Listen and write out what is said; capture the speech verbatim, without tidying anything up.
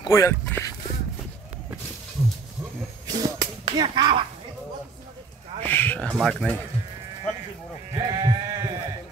Corre ali. As máquinas aí.